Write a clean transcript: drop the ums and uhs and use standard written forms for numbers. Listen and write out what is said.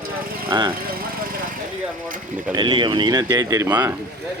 ஆ, வெள்ளிக்கிழமை. என்ன தேதி தெரியுமா?